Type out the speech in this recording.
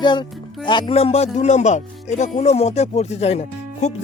1 number 2 number এটা কোনো মতে পড়তে চায় না, খুব।